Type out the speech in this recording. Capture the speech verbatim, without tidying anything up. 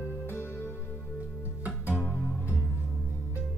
(no speech)